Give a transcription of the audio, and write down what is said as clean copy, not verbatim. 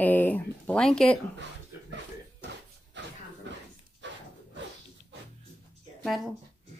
A blanket. Compromise if need be. Compromise. Madison?